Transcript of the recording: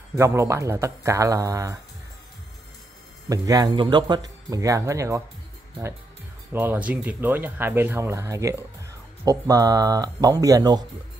Gông lô bát là tất cả là bình gang nhôm đốt hết, bình gang hết nha con. Đấy. Lo là zin tuyệt đối nhá. Hai bên hông là hai cái ốp bóng piano.